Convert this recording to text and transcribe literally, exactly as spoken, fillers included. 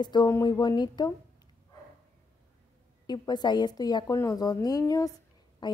Estuvo muy bonito. Y pues ahí estoy ya con los dos niños. Ahí.